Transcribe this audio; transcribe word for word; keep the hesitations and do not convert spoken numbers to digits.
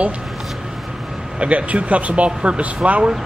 I've got two cups of all-purpose flour.